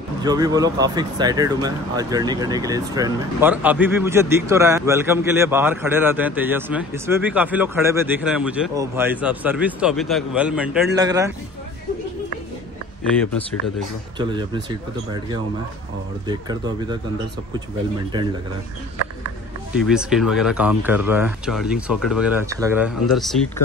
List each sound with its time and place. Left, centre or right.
0.2 s speech: centre
14.1 s speech: centre
16.3 s speech: centre
19.8 s speech: centre